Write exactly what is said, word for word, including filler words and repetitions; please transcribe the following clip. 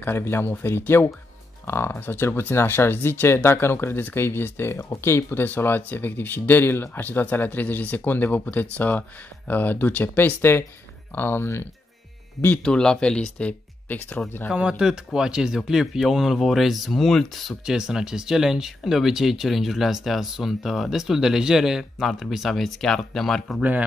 Care vi le-am oferit eu, a, sau cel puțin așa aș zice. Dacă nu credeți că Eve este ok, puteți să o luați efectiv și Daryl, așteptați alea treizeci de secunde, vă puteți să uh, duce peste. Um, Beatul la fel este extraordinar. Cam atât cu acest videoclip, eu unul vă urez mult succes în acest challenge. De obicei challenge-urile astea sunt uh, destul de legere, n-ar trebui să aveți chiar de mari probleme.